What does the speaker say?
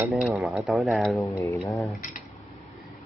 Nếu mà mở tối đa luôn thì nó.